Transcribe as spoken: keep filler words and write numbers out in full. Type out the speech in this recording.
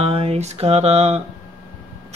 Sekarang.